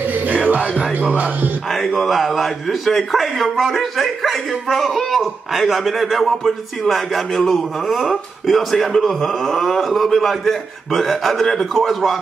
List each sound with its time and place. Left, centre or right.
0.0 s music: right
1.7 s a man's voice: centre